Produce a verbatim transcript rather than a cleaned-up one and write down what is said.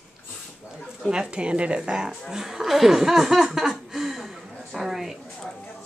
Left-handed at that. All right.